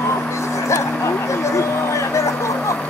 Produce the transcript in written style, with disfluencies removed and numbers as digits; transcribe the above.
やめろやめろ。